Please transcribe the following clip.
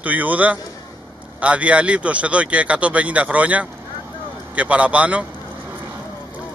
Του Ιούδα, αδιαλείπτως εδώ και 150 χρόνια και παραπάνω.